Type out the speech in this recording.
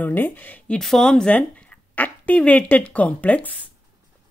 It forms an activated complex.